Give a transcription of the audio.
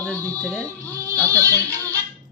দিক থেকে তাতে।